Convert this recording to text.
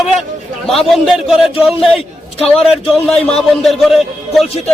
মা বোনদের ঘরে জল নেই, খাবারের জল নাই, মা বোনদের ঘরে কলসিতে।